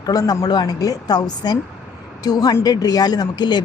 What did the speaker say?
മക്കളും നമ്മളും ആണെങ്കിൽ 1200 റിയാൽ നമുക്ക്.